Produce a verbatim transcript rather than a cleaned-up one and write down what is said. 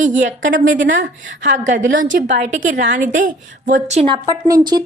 ఎక్కడ మీదినా ఆ గదిలోంచి బయటికి రానిదే వచ్చినప్పటి నుంచి.